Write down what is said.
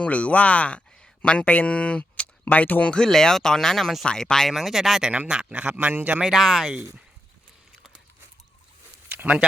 หรือว่ามันเป็นใบธงขึ้นแล้ว ตอนนั้นนะมันใส่ไปมันก็จะได้แต่น้ำหนักนะครับ มันจะไม่ได้ มันจะ